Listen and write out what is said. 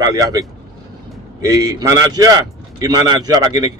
Pale avèk manager a. E manager a pa gen nèg ki.